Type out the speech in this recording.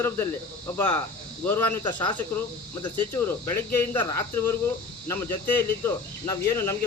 ಸಂದರ್ಭದಲ್ಲಿ ಒಬ್ಬ ಗೌರವಾನ್ವಿತ ಶಾಸಕರು ಮತ್ತು ಸಚಿವರು ಬೆಳಗ್ಗೆಯಿಂದ ರಾತ್ರಿವರೆಗೂ ನಮ್ಮ ಜೊತೆಯಲ್ಲಿದ್ದು ನಾವೇನು ನಮಗೆ.